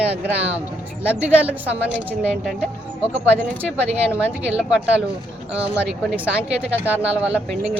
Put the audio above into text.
లబ్ధిదారులకు సంబంధించింది ఏంటంటే ఒక 10 నుంచి 15 మందికి ఇళ్ల పట్టాలు మరి కొన్ని సాంకేతిక కారణాల వల్ల పెండింగ్.